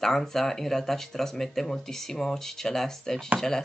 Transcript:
Stanza in realtà ci trasmette moltissimo C celeste. Il C celeste.